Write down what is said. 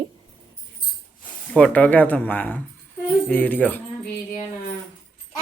Photo కాదమ్మా, video. వీడియోనా?